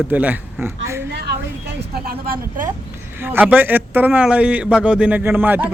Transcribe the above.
അല്ലേ? അതിനെ അവിടെ ഇരിക്കാൻ ഇഷ്ടമല്ല എന്ന് പറഞ്ഞിട്ട്. അപ്പൊ എത്ര നാളായി ഭഗവതിനൊക്കെയാണ് മാറ്റി?